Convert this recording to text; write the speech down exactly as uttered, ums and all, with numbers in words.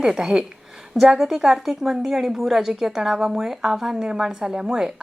येत आहे. जागतिक आर्थिक मंदी आणि भूराजकीय तणावामुळे आव्हान निर्माण झाल्यामुळे.